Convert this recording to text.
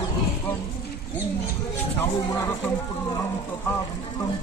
ওম নবমনরথং পূর্ণং তথা।